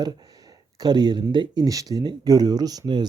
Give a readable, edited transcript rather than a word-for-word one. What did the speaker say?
Kariyerinde inişliğini görüyoruz. Ne yazık.